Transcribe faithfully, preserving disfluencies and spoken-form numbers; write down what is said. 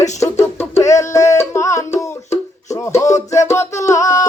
সুযোগ পেলে মানুষ সহজে বদলায়।